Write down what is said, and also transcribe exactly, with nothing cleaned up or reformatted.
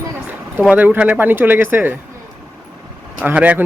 তোমাদের উঠানে পানি চলে গেছে? আহারে, এখন।